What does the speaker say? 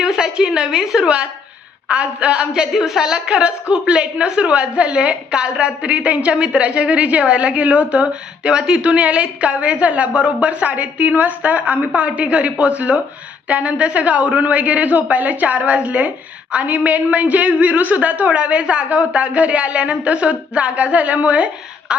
दिवसाची नवीन सुरुवात. आज आमच्या दिवसाला खरंच खूप लेटनं सुरुवात झाली. काल रात्री त्यांच्या मित्राच्या घरी जेवायला गेलो होतो, तेव्हा तिथून यायला इतका वेळ झाला. बरोबर 3:30 वाजता आम्ही पहाटे घरी पोचलो. त्यानंतर सगळं आवरून वगैरे झोपायला 4 वाजले. आणि मेन म्हणजे विरूसुद्धा थोडा वेळ जागा होता. घरी आल्यानंतर जागा झाल्यामुळे.